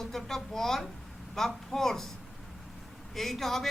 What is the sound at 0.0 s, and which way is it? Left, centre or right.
A woman's voice, centre.